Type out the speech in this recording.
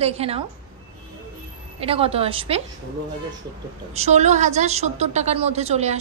দেখে নাও, এটা কত আসবে? 16,070 টাকা। 16,070 টাকার মধ্যে চলে।